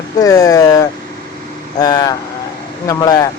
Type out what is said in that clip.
നമ്മളെ.